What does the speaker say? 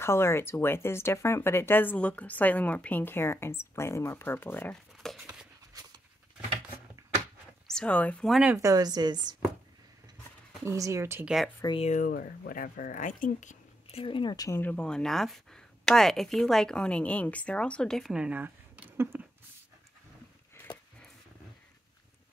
Color it's with is different, but it does look slightly more pink here and slightly more purple there. So if one of those is easier to get for you or whatever, I think they're interchangeable enough. But if you like owning inks, they're also different enough.